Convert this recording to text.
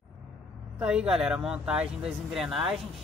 Tá aí, galera, a montagem das engrenagens.